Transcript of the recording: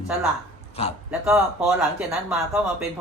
สละ ครับ แล้วก็พอหลังจากนั้นมาก็มาเป็น